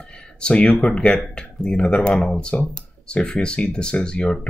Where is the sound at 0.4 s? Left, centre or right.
Left.